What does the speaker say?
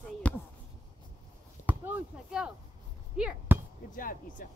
Say you have. Go, Issa, go. Here. Good job, Issa.